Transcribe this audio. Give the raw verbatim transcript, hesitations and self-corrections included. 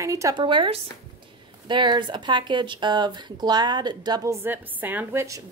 Tiny Tupperwares. There's a package of Glad Double Zip Sandwich.